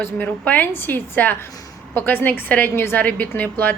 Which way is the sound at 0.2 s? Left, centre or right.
Left.